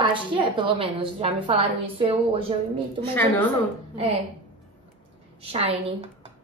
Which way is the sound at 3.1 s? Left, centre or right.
Centre.